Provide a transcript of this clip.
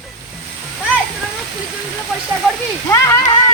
এই, তোরা আমার ফুলের জমিগুলো পরিষ্কার করবি? হ্যাঁ।